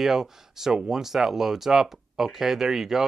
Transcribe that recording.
So once that loads up, okay, there you go.